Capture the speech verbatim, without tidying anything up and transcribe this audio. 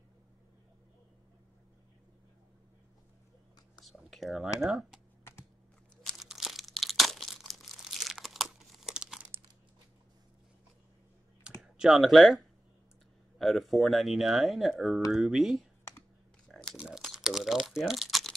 This one, Carolina. John LeClair, out of four ninety-nine, Ruby. Imagine that's Philadelphia.